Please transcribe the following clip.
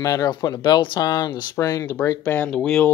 Matter of putting the belts on, the spring, the brake band, the wheel.